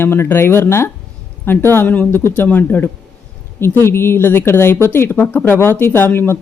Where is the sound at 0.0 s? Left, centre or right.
Left.